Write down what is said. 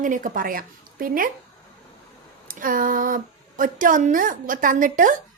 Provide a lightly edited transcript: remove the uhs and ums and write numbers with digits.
അങ്ങനെയൊക്കെ പറയാം. പിന്നെ ഒറ്റ ഒന്ന് തന്നിട്ട്.